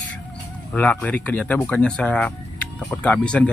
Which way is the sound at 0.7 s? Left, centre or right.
Centre.